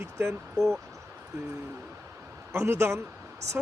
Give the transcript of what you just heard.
O anıdan.